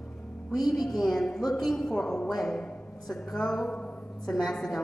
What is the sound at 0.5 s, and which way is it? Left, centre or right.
Speech, left.